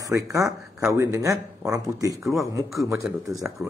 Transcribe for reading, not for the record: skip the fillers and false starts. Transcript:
Afrika kahwin dengan orang putih, keluar muka macam Dr. Zakrul.